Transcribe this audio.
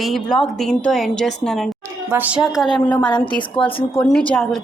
ఈ వ్లాగ్ దీంతో ఎండ్ చేస్తున్నానండి. వర్షాకాలంలో మనం తీసుకోవాల్సిన కొన్ని జాగ్రత్తలు.